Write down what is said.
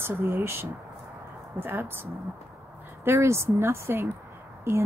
Reconciliation with Absalom. There is nothing in